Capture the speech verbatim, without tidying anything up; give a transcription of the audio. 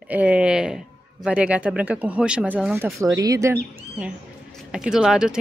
É, variegata branca com roxa, mas ela não tá florida, né? Aqui do lado eu tenho